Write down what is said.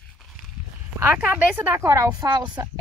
A cabeça da coral falsa,